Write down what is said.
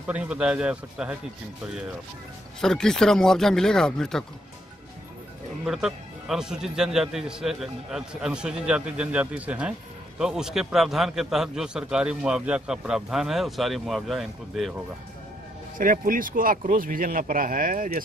पर ही बताया जा सकता है कि किन पर यह। सर, किस तरह मुआवजा मिलेगा मृतक को? मृतक अनुसूचित जनजाति से, अनुसूचित जाति जनजाति से हैं, तो उसके प्रावधान के तहत जो सरकारी मुआवजा का प्रावधान है वो सारी मुआवजा इनको देय होगा। सर, यह पुलिस को आक्रोश भी झेलना पड़ा है। जैसे।